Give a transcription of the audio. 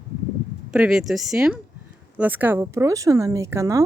Привіт усім! Ласкаво прошу на мій канал.